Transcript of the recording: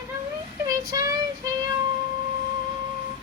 Vijaye jayo.